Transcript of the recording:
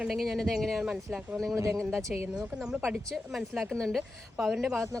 ഉണ്ടെങ്കിൽ ഞാനിത് എങ്ങനെയാണ് മനസ്സിലാക്കുന്നത്, നിങ്ങളിത് എന്താ ചെയ്യുന്നത് ഒക്കെ നമ്മൾ പഠിച്ച് മനസ്സിലാക്കുന്നുണ്ട്. അപ്പോൾ അവരുടെ ഭാഗത്തു.